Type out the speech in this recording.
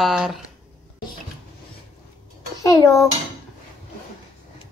Hello.